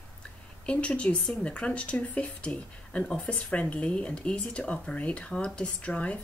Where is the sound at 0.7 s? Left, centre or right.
Centre.